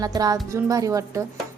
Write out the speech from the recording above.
तर अजून भारी वाटतं.